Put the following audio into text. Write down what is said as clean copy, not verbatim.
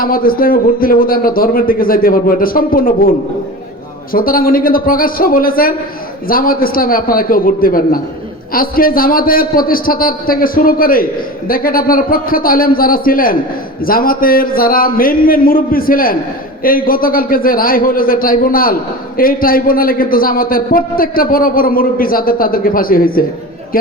জামাত ইসলামে ভোট দিলে বোধহয় আমরা ধর্মের দিকে যাইতে পারবো, এটা সম্পূর্ণ ভুল। সুতরাং উনি কিন্তু প্রকাশ্য বলেছেন জামাত ইসলামে আপনারা কেউ ভোট দেবেন না। আজকে জামাতের প্রতিষ্ঠাতার থেকে শুরু করে দেখেন আপনারা প্রখ্যাত আলেম যারা ছিলেন, জামাতের যারা মেইন মেইন মুরব্বী ছিলেন, এই গতকালকে যে রায় হলো যে ট্রাইব্যুনাল, এই ট্রাইব্যুনালে কিন্তু জামাতের প্রত্যেকটা বড় বড় মুরব্বী যাদের তাদেরকে ফাঁসি হয়েছে।